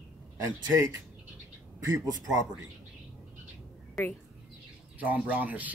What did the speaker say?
And take people's property. John Brown has